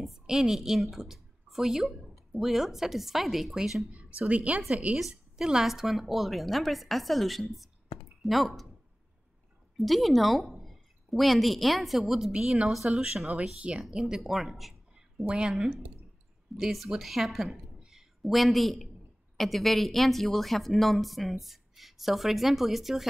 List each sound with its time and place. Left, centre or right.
0.0 s a woman's voice: centre
3.9 s a woman's voice: right
4.9 s speech: centre
9.8 s a woman's voice: centre; by 13.8 s right
13.8 s speech: centre
16.5 s speech: centre